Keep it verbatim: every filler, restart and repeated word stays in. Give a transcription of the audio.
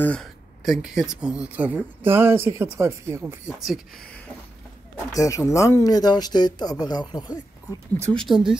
Denke ich jetzt mal, da ist sicher zweihundertvierundvierzig, der schon lange da steht, aber auch noch in gutem Zustand ist.